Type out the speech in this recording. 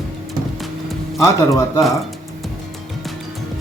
ఆ తర్వాత.